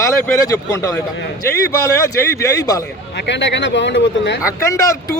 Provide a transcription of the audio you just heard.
బాలయ్య పేరే చెప్పుకుంటాం ఇక. జై బాలయ్య, జై జై బాలయ్య. అఖండ కన్నా బాగుండబోతుందా? అఖండ 2.